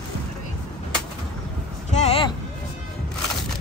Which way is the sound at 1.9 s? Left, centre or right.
Centre.